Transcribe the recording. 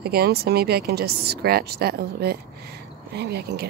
Again, so maybe I can just scratch that a little bit. Maybe I can get